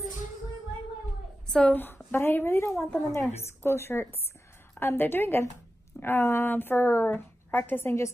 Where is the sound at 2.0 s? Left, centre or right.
Left.